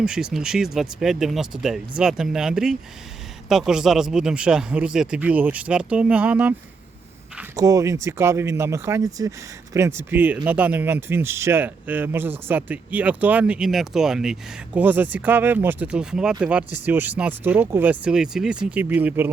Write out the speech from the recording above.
606 25 99. Звати мене Андрій. Також зараз будемо ще грузити білого четвертого Мегана. Кого він цікавий, він на механіці. В принципі, на даний момент він ще, можна сказати, і актуальний, і не актуальний. Кого зацікавив, можете телефонувати. Вартість його 16 року, весь цілий цілісінький, білий.